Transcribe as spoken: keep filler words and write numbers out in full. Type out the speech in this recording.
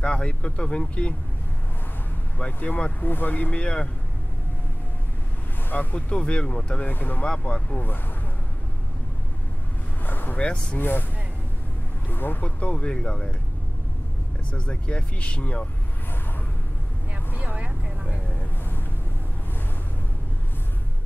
Carro aí, porque eu tô vendo que vai ter uma curva ali meia... Ó, cotovelo, irmão. Tá vendo aqui no mapa, ó, a curva? A curva é assim, ó. É. Igual um cotovelo, galera. Essas daqui é fichinha, ó. É a pior, é aquela. É.